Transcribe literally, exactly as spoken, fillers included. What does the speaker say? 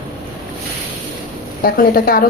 এখন এটাকে আরও